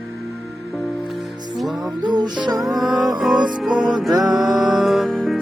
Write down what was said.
Слав, душа, Господа.